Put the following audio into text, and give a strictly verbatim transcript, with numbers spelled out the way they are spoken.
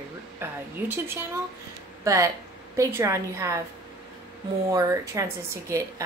Uh, YouTube channel, but Patreon, you have more chances to get.